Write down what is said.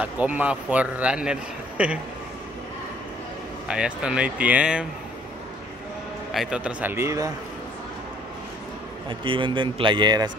Tacoma 4Runner. Allá está un ATM. Ahí está otra salida. Aquí venden playeras.